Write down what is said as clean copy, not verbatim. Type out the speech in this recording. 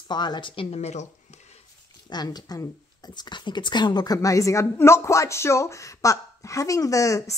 Violet in the middle. And I think it's going to look amazing. I'm not quite sure, but having the